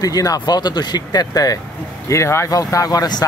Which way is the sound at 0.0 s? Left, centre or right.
Left.